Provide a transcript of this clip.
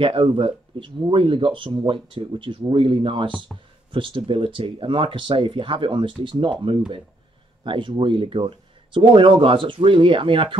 Get over, it's really got some weight to it, which is really nice for stability. And like I say, if you have it on this, it's not moving. That is really good. So all in all, guys, that's really it. I mean, I